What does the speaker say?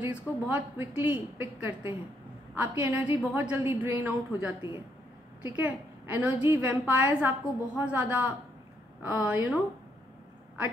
को बहुत quickly pick करते हैं। आपकी एनर्जी बहुत जल्दी ड्रेन आउट हो जाती है, ठीक है। एनर्जी वैम्पायर्स आपको बहुत ज़्यादा you know.